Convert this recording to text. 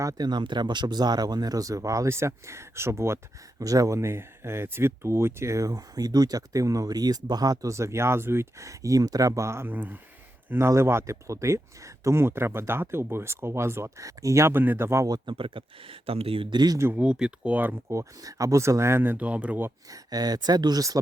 Нам треба, щоб зараз вони розвивалися, щоб от вже вони цвітуть, йдуть активно в ріст, багато зав'язують, їм треба наливати плоди, тому треба дати обов'язково азот. І я би не давав, от, наприклад, там дають дріжджову підкормку або зелене добриво. Це дуже слабке.